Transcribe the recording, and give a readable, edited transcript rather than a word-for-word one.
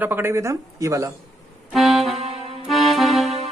पकड़े हुए थे हम, ये वाला।